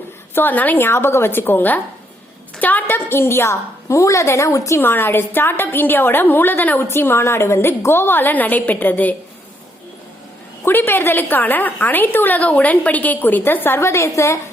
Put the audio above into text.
So அதனால ஞாபகம் வச்சுக்கோங்க. ஸ்டார்ட் அப் இந்தியா மூலதன உச்சி மாநாடு. ஸ்டார்ட் அப் இந்தியாவோட மூலதன உச்சி மாநாடு வந்து கோவால நடைபெற்றது. குடிபெயர்தலுக்கான அனைத்து உலக உடன்படிக்கை குறித்த சர்வதேச